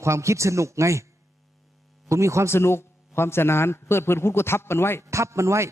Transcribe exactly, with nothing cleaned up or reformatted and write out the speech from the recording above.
ความคิดสนุกไง คุณมีความสนุกความสนานเพลิดเพลินคุณก็ทับมันไว้ทับมันไว้